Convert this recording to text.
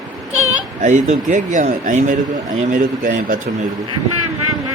આ એ તો કે ક્યાં અહીં માર્યું હતું, અહીંયા માર્યું હતું કે અહીંયા પાછળ માર્યું હતું?